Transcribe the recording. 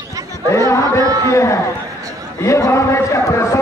यहाँ बैट किए हैं। ये बड़ा मैच का प्रेशर।